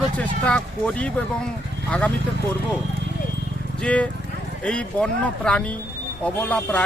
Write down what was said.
চেষ্টা করি এবং আগামীতে করব যে এই বন্য প্রাণী, অবলা প্রাণী।